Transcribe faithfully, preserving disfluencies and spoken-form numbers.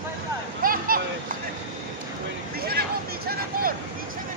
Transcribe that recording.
पीछे देखो, पीछे देखो, पीछे।